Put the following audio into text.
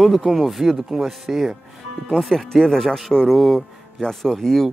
Todo comovido com você, e com certeza já chorou, já sorriu.